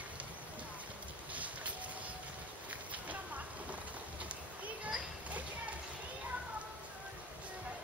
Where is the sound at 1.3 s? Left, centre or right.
Right.